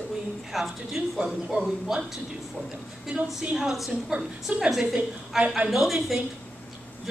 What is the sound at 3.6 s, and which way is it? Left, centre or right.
Speech, centre.